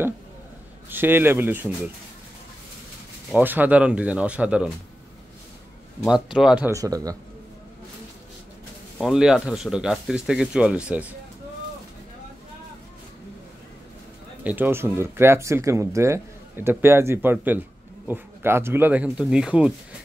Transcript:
সেই লেভেলের সুন্দর, অসাধারণ ডিজাইন, অসাধারণ। মাত্র 1800 টাকা, অনলি 1800 টাকা, 38 থেকে 44 সাইজ। এটাও সুন্দর, ক্র্যাপ সিল্কের মধ্যে, এটা পেঁয়াজি পার্পেল। ওহ, কাজগুলো দেখেন তো নিখুঁত।